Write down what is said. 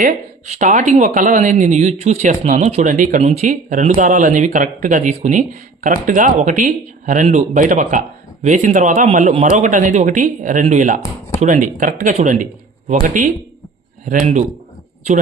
Starting ఒక colour అనేది నేను చూస్ చేస్తున్నాను. చూడండి, ఇక్కడ నుంచి రెండు దారాలు అనేవి కరెక్ట్గా తీసుకుని కరెక్ట్గా 1 2 బయట పక్క వేసిన తర్వాత మళ్ళీ మరొకటి అనేది 1 2 ఇలా చూడండి, కరెక్ట్గా చూడండి, 1 2.